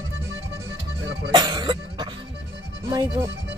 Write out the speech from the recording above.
Pero por ahí. Mayku.